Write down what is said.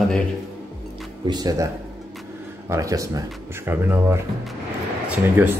Deyil. Bu hissədə arakəsmə duş kabina var. İçini göstərir.